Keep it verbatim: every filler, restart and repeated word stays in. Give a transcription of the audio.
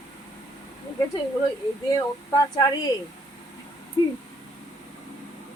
দেখেছো এগুলো এদের অত্যাচারে।